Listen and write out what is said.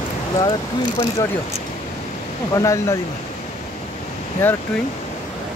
ल आज ट्विन पनि चढ्यो कर्णाली नदीमा। यहाँ ट्विन।